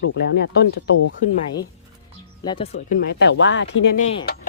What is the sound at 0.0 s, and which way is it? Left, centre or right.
Speech, left.